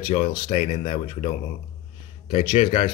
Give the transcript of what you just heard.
Oil stain in there, which we don't want. Okay, cheers guys.